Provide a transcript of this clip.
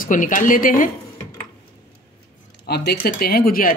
इसको निकाल लेते हैं। आप देख सकते हैं गुजिया।